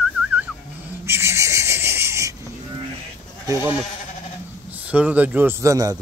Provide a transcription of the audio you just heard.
Heyvan sörü də görsüzə nədir?